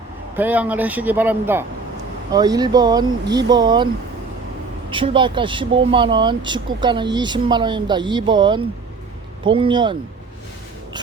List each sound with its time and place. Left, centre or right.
0.3 s speech: centre
4.9 s speech: centre